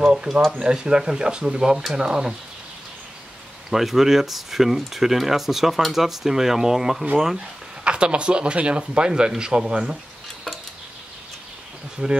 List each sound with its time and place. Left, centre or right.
0.1 s speech: centre
3.7 s speech: centre
7.8 s speech: right
12.0 s speech: right